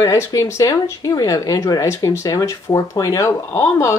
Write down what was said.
Ice Cream Sandwich. Here we have Android Ice Cream Sandwich 4.0, almost.